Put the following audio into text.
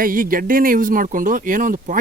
ಈ ಗೆಡ್ಡೆನೇ ಯೂಸ್ ಮಾಡಿಕೊಂಡು ಏನೋ ಒಂದು.